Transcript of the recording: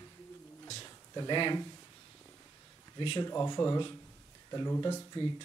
The lamp, we should offer the lotus feet.